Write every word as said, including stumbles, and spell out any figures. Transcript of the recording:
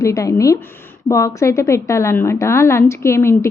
అయింది. బాక్స్ అయితే పెట్టాలన్నమాట. లంచ్కి ఏమి ఇంటికి.